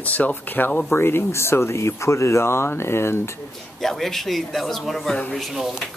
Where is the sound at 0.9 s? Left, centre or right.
Left.